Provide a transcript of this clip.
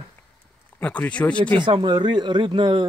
На крючочки. Эти самые рыбно.